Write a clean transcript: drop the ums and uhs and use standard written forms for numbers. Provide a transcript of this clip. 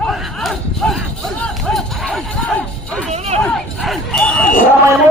సమయము.